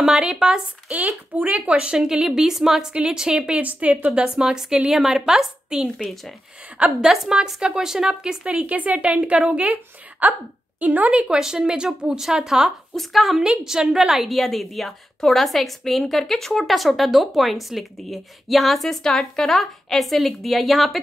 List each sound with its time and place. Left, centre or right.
0.0 s a woman's voice: centre
0.9 s a woman's voice: right
4.2 s a woman's voice: centre
7.1 s a woman's voice: centre; by 11.3 s right
11.3 s a woman's voice: centre
13.4 s a woman's voice: centre